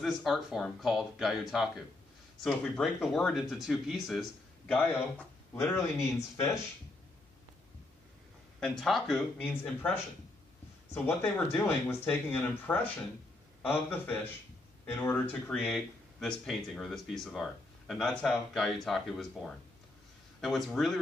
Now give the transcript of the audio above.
This art form called Gyotaku. So if we break the word into two pieces, Gyo literally means fish, and taku means impression. So what they were doing was taking an impression of the fish in order to create this painting or this piece of art. And that's how Gyotaku was born. And what's really,